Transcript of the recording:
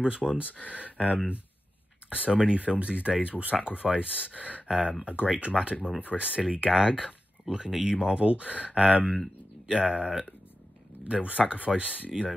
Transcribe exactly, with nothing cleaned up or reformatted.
Ones. Um, so many films these days will sacrifice um, a great dramatic moment for a silly gag. Looking at you, Marvel. Um, uh, they'll sacrifice, you know,